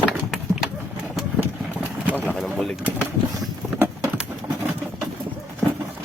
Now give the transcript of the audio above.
Oh, laki ng bulig.